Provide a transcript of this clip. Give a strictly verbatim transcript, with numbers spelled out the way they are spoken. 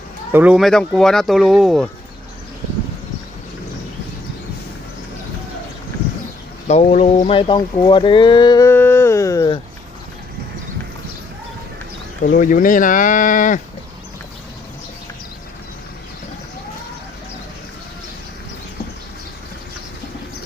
ตูลูไม่ต้องกลัวนะตูลู ตูลูไม่ต้องกลัวเด้อ ตูลูอยู่นี่นะ